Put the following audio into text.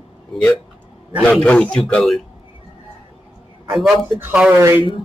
Yep. Nice. No, 22 colors. I love the coloring.